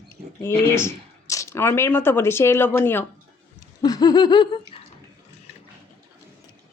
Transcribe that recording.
ইস, আমার মেয়ের মতো বলি, সেই লোভনীয়।